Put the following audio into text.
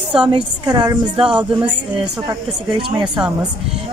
Meclis kararımızda aldığımız sokakta sigara içme yasağımız,